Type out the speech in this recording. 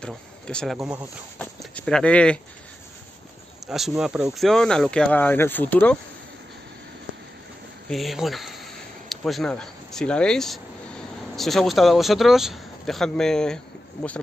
Otro, que se la coma otro. Esperaré a su nueva producción, a lo que haga en el futuro. Y bueno, pues nada, si la veis, si os ha gustado a vosotros, dejadme vuestra